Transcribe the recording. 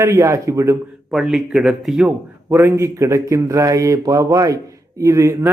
சரியாகிவிடும். பள்ளி கிடத்தியோ உறங்கி கிடக்கின்றாயே பாவாய், இது.